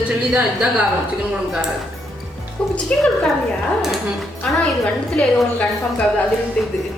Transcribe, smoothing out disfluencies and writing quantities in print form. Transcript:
Chilli தான், இதுதான் காரம். சிக்கன் குழம்பு காரம். ஓ, சிக்கன் குழம்பு காரலையா? ஆனால் இது ரெண்டுத்துல ஏதோ ஒன்று கன்ஃபார்ம் காருது, அது இருக்குது.